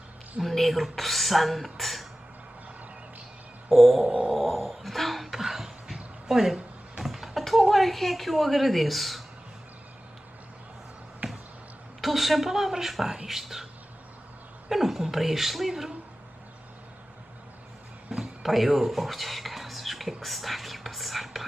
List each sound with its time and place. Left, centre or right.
0.4 s speech: centre
3.6 s a sound: centre
4.0 s a sound: right
4.3 s cat: centre
6.2 s a sound: centre
7.7 s a woman's voice: centre
11.2 s finger snapping: right
12.0 s speech: centre
14.7 s speech: centre
18.1 s whispering: centre